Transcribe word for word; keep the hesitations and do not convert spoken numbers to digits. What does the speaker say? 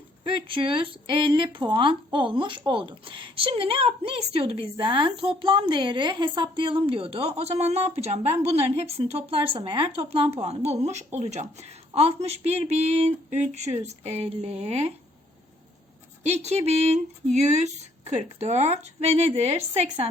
üç yüz elli puan olmuş oldu. Şimdi ne yap, ne istiyordu bizden? Toplam değeri hesaplayalım diyordu. O zaman ne yapacağım? Ben bunların hepsini toplarsam eğer toplam puanı bulmuş olacağım. altmış bir bin üç yüz elli, iki bin yüz kırk dört ve nedir? seksen.